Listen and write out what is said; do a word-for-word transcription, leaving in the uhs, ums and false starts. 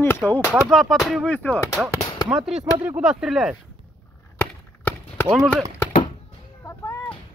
Умничка, у, по два, по три выстрела. Да, смотри, смотри, куда стреляешь. Он уже...